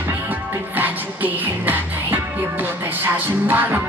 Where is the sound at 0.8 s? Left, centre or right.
Right.